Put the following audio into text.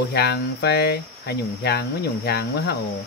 Hiaangx fai haaix nyungc hiaangx wuov nyungc hiaangx wuov hnangv oc.